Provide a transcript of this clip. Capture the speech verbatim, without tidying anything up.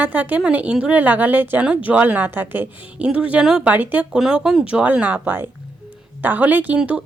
থাকে, মানে ইঁদুরে লাগালে যেন জল না থাকে, ইঁদুর যেন বাড়িতে কোনো রকম জল না পায়, তাহলেই কিন্তু।